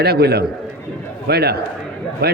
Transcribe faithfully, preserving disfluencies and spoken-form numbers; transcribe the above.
কইলাম? কয়টা?